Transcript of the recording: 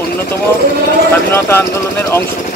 অন্যতম স্বাধীনতা আন্দোলনের অংশ।